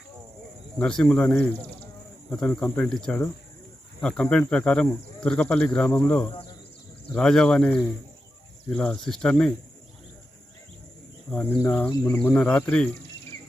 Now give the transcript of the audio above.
నరసింహులు అని అతను కంప్లైంట్ ఇచ్చాడు. ఆ కంప్లైంట్ ప్రకారం తురకపల్లి గ్రామంలో రాజావ్ అనే వీళ్ళ సిస్టర్ని మొన్న రాత్రి.